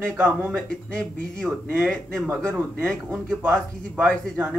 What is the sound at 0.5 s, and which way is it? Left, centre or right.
Speech, centre.